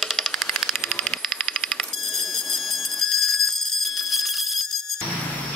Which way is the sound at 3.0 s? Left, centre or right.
Centre.